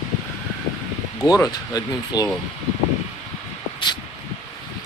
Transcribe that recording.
Город, одним словом.